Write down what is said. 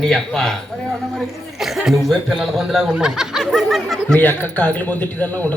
నీ అప్ప నువ్వే పిల్లల పందిలాగా ఉన్నావు, మీ అక్క కాకిలి పొందిటిదల్లా ఉంటుంది.